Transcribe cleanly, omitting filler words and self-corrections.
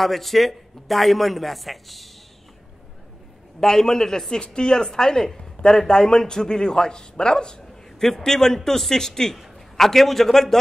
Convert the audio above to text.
આવે છે diamond message. Diamond એટલે 60 યર્સ થાય ને ત્યારે ડાયમંડ જ્યુબિલી હોય છે, બરાબર છે? 51 to 60. આ કેવું છે ખબર?